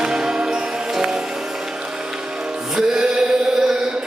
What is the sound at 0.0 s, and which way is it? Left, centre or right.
Music, centre.